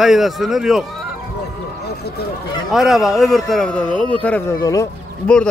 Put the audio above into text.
Sayıda sınır yok. Araba öbür tarafta dolu, bu tarafta dolu. Burada.